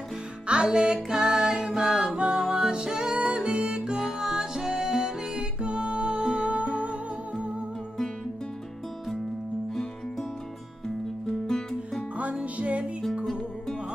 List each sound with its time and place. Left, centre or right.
0.5 s music: right
1.0 s music: centre
1.7 s music: centre
2.1 s music: right
4.2 s music: centre; by 7.5 s right
11.4 s music: centre
12.5 s music: right
13.1 s music: centre